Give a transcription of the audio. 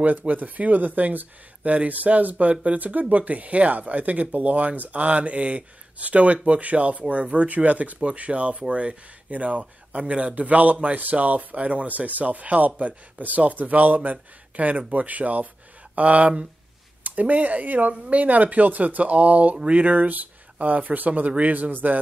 With a few of the things that he says, but it's a good book to have. I think it belongs on a Stoic bookshelf or a virtue ethics bookshelf or a, I'm going to develop myself. I don't want to say self-help, but self-development kind of bookshelf. It may not appeal to all readers for some of the reasons